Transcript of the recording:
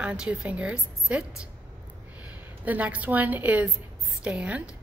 On two fingers, sit. The next one is stand.